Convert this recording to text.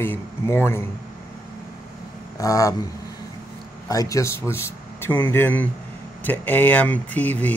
Morning. I just was tuned in to AMTV.